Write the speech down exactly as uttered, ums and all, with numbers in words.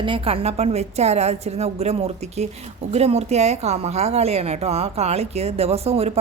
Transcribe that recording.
തന്നെ കണ്ണപ്പൻ വെച്ച് ആരാധിച്ചിരുന്ന ഉഗ്രമൂർത്തിക്ക്, ഉഗ്രമൂർത്തിയായ മഹാകാളിയാണ് കേട്ടോ. ആ കാളിക്ക് ദിവസവും ഒരു